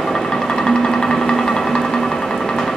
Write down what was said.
(no speech)